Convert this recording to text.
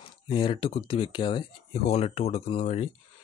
നേരിട്ട് കുത്തി വെക്കാതെ ഈ ഹോളിട്ട് കൊടുക്കുന്നത് വഴി.